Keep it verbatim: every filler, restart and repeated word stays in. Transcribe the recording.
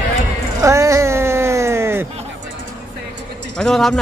เอ้ย ไปโทรทำ